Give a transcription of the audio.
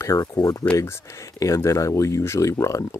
paracord rigs, and then I will usually run